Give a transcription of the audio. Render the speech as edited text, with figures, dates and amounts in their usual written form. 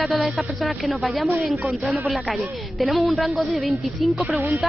A todas esas personas que nos vayamos encontrando por la calle. Tenemos un rango de 25 preguntas.